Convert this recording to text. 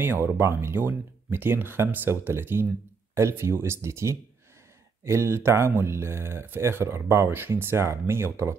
104,235,000 USDT. التعامل في آخر 24 ساعة ب 113.